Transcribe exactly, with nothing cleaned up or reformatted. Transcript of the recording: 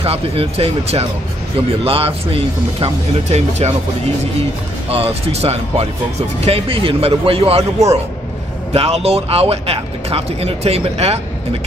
Compton Entertainment Channel. It's gonna be a live stream from the Compton Entertainment Channel for the Eazy-E uh, street signing party, folks. So if you can't be here, no matter where you are in the world, download our app, the Compton Entertainment app, and the